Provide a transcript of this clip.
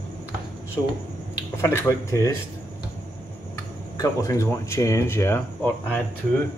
So I've had a quick taste. A couple of things I want to change, yeah, or add to.